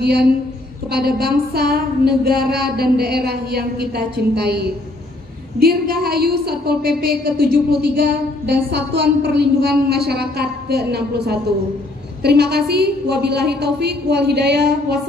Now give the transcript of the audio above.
Kepada bangsa, negara, dan daerah yang kita cintai. Dirgahayu Satpol PP ke-73 dan Satuan Perlindungan Masyarakat ke-61. Terima kasih. Wabillahi taufik wal hidayah.